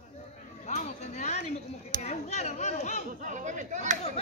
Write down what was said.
Vamos, tener ánimo, como que querés jugar, hermano, vamos.